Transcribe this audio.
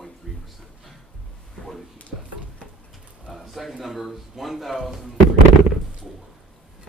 Important to keep that in mind. Second number is 1,304.